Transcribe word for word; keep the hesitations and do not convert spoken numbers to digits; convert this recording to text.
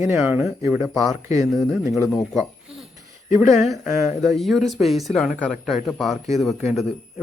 എങ്ങനെയാണ് ഇവിടെ പാർക്ക് ചെയ്യുന്നതെന്ന് നിങ്ങൾ നോക്കുക. ഇവിടെ ഇതാ ഈ ഒരു സ്പേസിലാണ് കറക്റ്റായിട്ട് പാർക്ക് ചെയ്ത് വെക്കേണ്ടത്.